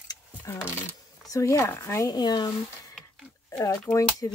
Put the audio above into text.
So yeah, I am going to